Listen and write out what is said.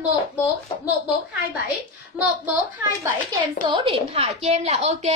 14 1427 1427 kèm số điện thoại cho em là ok.